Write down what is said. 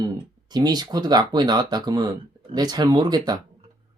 Diminished 코드가 악보에 나왔다. 그러면 내 잘 모르겠다.